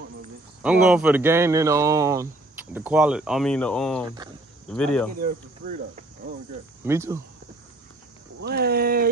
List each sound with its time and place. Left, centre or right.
0.6 s speech: centre
5.2 s speech: centre
6.8 s speech: centre
8.4 s speech: right